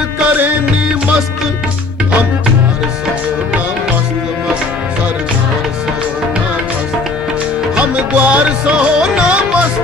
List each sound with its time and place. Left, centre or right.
7.7 s music: right
8.5 s music: centre